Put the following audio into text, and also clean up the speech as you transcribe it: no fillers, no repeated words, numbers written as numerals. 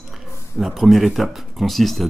La première étape consiste à